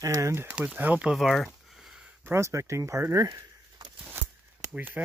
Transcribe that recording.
And with the help of our prospecting partner, we found.